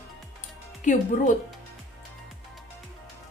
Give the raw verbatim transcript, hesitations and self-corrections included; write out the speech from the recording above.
Cube root.